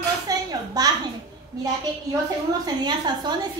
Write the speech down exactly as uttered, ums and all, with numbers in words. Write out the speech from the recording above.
Señor, bájenme. Mira que yo según los tenía sazones.